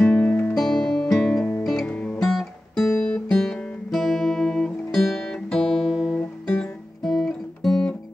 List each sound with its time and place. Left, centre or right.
0.0 s music: left
0.6 s music: centre
1.9 s guitar: centre
2.1 s guitar: centre